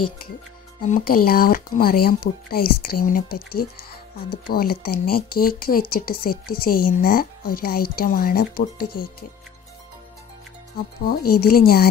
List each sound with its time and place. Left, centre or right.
0.8 s speech: left
6.3 s a woman's voice: left
6.6 s speech: left
11.1 s speech: left